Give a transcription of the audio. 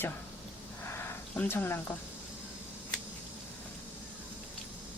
엄청난 거.